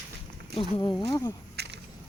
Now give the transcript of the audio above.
โอ้โห